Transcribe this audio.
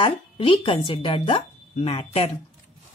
Reconsider the matter.